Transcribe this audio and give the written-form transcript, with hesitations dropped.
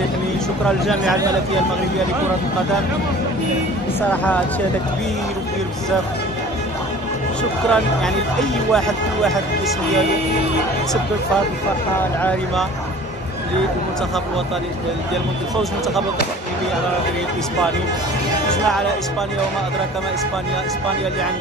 يعني شكرا للجامعة الملكية المغربية لكرة القدم. بصراحة هادشي هذا كبير وكبير بزاف. شكرا يعني لأي واحد، كل واحد بالاسم ديالو تسبب في هذه الفرحة العارمه للمنتخب الوطني ديال الفوز المنتخب الوطني المغربي على نظيره الاسباني. فزنا على اسبانيا وما ادراك ما اسبانيا، اسبانيا اللي عندها.